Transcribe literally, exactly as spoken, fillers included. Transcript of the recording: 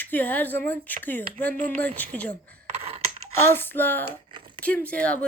Çıkıyor, her zaman çıkıyor. Ben de ondan çıkacağım. Asla kimseye abone